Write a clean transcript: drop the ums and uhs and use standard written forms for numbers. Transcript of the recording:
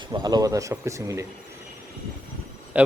বা আলো বাতাস সব কিছু মিলে।